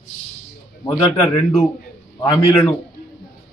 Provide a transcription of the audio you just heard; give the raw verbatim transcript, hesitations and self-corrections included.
మొదట రెండు హామీలను.